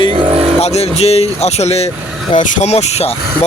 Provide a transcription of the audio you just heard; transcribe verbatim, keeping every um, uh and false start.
তাদের যেই আসলে সমস্যা।